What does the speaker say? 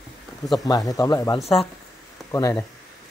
Nó dập màn hay tóm lại bán xác. Con này này.